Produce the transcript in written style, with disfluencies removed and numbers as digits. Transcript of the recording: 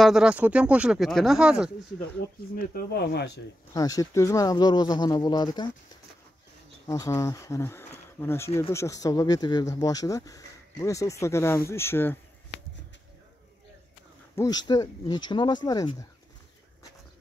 Расход ham qo'shilib ketgan, ha, hozir. Ichida 30 metr bor mana shu. Ha, shu yerda o'zi mana bu darvozaxona bo'ladi ekan. Aha, mana shu yerda o'sha hisoblab yetib berdi boshida. Bu esa ustakalarimiz ishi. Bu ishni necha kun olasizlar endi?